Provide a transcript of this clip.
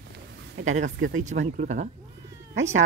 はい、誰が好きだったら一番に来るかな。はい、シャ